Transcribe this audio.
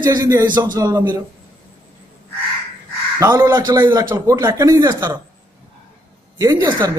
చేసింది 5 సంవత్సరాల్లో మీరు? 4 లక్షల 5 లక్షల కోట్లు ఎక్కడి నుంచి తెస్తారు? ఏం చేస్తారు మీరు?